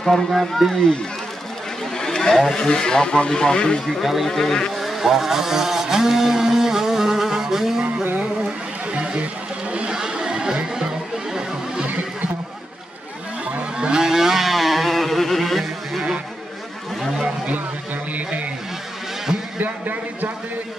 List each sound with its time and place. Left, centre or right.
0.0 s speech: centre
2.0 s vehicle: centre
2.5 s speech: centre
4.0 s speech: centre
4.3 s speech: centre
4.7 s vehicle: centre
8.9 s a sound: right
9.7 s chatter: right
9.9 s chatter: centre
11.8 s neigh: right
13.7 s vehicle: centre
19.6 s a sound: right